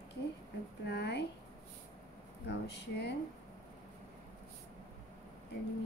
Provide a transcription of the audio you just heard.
Okay, apply Gaussian.